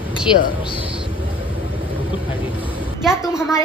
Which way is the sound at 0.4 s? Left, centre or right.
Centre.